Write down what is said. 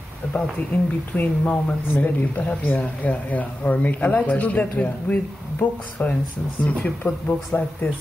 About the in-between moments. Maybe. That you perhaps... Yeah. Or make I like to do that with books, for instance. If you put books like this.